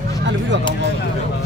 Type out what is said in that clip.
အဲ့လိုပြီးတော့ကောင်းကောင်း။